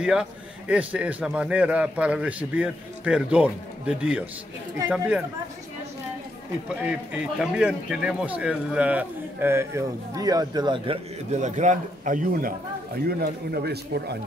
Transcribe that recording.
Esta es la manera para resivir perdon de Dios. I tambien tenemos el dia de la gran ayuna, ayunan una vez por anyo.